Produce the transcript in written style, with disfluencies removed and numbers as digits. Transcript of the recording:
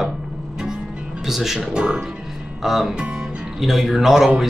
Position at work. You know, you're not always